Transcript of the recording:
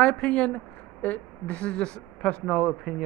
My opinion, this is just personal opinion.